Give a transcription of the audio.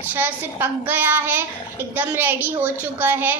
अच्छा से पक गया है, एकदम रेडी हो चुका है।